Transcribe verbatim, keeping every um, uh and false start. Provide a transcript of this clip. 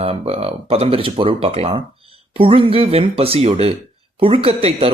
பதம் பிரிச்சு பொருள் பார்க்கலாம். புழுங்கு வெம் பசியொடு, புழுக்கத்தை தரும்.